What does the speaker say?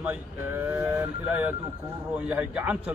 Ilaahay hadduu kuu roon yahay gacanta.